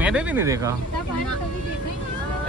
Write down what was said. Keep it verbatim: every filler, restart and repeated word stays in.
मैंने भी नहीं देखा।